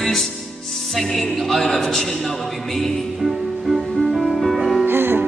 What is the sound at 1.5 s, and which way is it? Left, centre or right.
Speech, centre.